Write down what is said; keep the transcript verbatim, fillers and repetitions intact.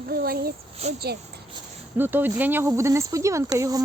Было несподіванка. Ну то для нього буде несподіванка, його.